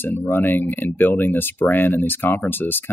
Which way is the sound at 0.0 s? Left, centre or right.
Left.